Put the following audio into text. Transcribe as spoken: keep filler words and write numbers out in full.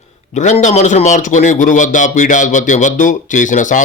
దృఢంగా మనసును మార్చుకొని గురువు వద్ద పీఠాధిపత్యం వద్దు చేసిన.